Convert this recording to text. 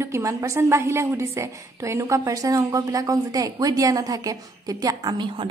কিমান পাৰ্চেণ্ট বাঢ়িলে সুধিছে। তো এনেকুৱা পাৰ্চেণ্ট অংকবিলাকক যেতিয়া একোৱে দিয়া নাথাকে, তেতিয়া আমি সদায়।